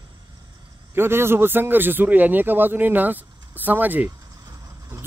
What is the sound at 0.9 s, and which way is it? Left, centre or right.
Speech, right.